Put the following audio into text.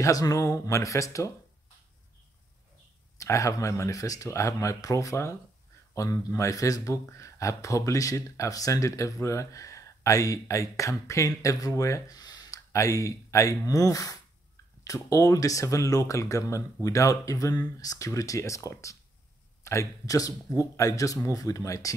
He has no manifesto. I have my manifesto. I have my profile on my Facebook. I have published it. I've sent it everywhere. I campaign everywhere. I move to all the seven local government without even security escort. I just move with my team.